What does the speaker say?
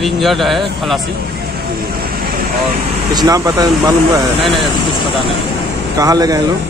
Injured है खलासी। और कुछ नाम पता मालूम हुआ है? नहीं, अभी कुछ पता नहीं। कहाँ ले गए लोग?